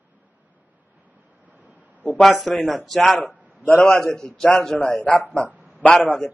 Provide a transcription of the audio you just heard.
ઉપાશ્રયના ચાર દરવાજેથી ચાર જણાએ રાતના 12 વાગે.